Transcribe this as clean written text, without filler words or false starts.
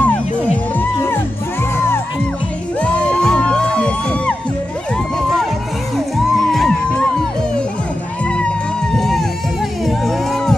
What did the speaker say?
ด้วยฤทธิ์เงินฝากไว้ไป เมื่อสุดที่รักพอจับใจ หลวงตัวเมื่อไรได้